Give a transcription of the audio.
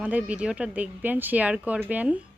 আমাদের ভিডিওটা দেখবেন, শেয়ার করবেন।